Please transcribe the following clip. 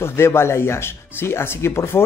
De balayage, ¿sí? Así que por favor.